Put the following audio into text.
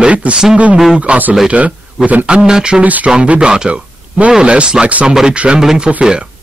The single Moog oscillator with an unnaturally strong vibrato, more or less like somebody trembling for fear.